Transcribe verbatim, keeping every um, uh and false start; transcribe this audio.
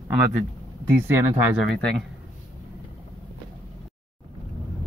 I'm about to desanitize everything.